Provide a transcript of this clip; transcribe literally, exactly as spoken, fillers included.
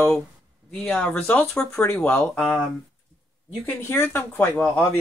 The uh, results were pretty well. Um, you can hear them quite well, obviously.